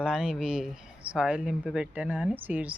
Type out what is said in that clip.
అలానే ఇవి సాయిల్ నింపి పెట్టాను కానీ సీడ్స్.